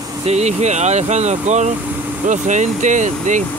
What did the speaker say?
Se dirige a Alejandro Korn, procedente de